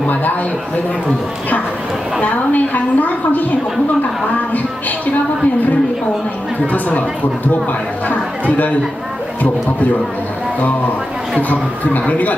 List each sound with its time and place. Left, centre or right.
2.2 s a woman's voice: left